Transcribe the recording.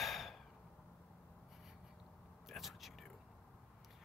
That's what you do.